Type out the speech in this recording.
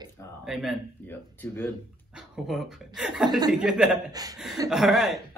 Amen. Yep, too good. Whoa. How did you get that? All right.